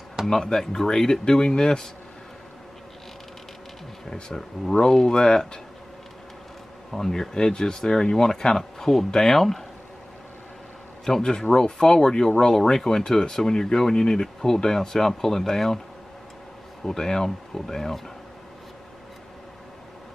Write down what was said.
I'm not that great at doing this. Okay, so roll that on your edges there, and you want to kind of pull down. Don't just roll forward, you'll roll a wrinkle into it. So when you're going, you need to pull down. See, I'm pulling down, pull down, pull down.